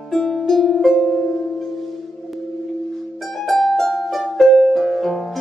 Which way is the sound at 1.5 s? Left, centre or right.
Centre.